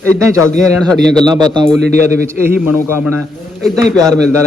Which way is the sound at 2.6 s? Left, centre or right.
Centre.